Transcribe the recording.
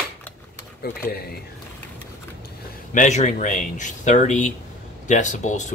Okay. Measuring range, 30 decibels to